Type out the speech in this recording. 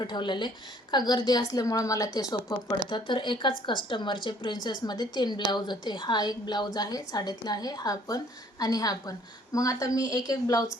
ठेवलेले का गर्दी असल्यामुळं मला ते सोपं पडतं. तर एकाच कस्टमरचे प्रिन्सेसमध्ये 3 ब्लाऊज होते. हा एक ब्लाऊज आहे, साडीतला आहे, हा पण आणि हा पण. मग आता मी एक एक ब्लाऊज.